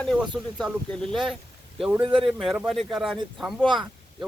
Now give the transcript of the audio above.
वसुली चालू केलेली आहे. तेवढी जरी मेहरबानी करा आणि थांबवा.